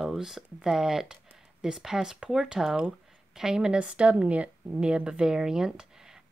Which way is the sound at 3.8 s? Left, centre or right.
Right.